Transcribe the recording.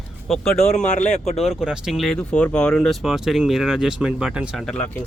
ఒక్క డోర్ మారలే, ఒక్క డోర్కు రస్టింగ్ లేదు. 4 power windows, power steering, mirror adjustment button, centre locking.